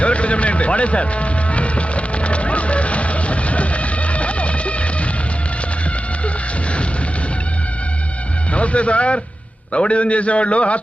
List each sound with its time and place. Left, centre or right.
0.0 s music: left
8.5 s a man's voice: left